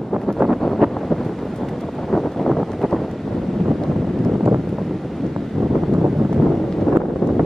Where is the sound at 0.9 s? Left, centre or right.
Centre.